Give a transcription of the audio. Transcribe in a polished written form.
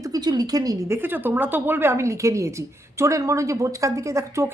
কিছু লিখে নিইনি, দেখেছো? তোমরা তো বলবে আমি লিখে নিয়েছি। চোরের মনে হয় যে বোচকার দিকে দেখ চোখ।